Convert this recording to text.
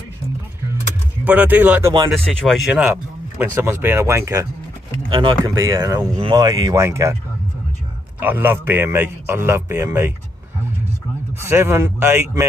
But I do like to wind the situation up when someone's being a wanker. And I can be an almighty wanker. I love being me. I love being me. 7, 8 minutes.